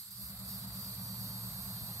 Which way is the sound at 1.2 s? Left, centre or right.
Right.